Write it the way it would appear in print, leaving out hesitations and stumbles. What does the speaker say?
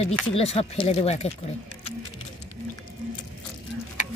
বিচিগুলো সব ফেলে দেবো এক এক করে।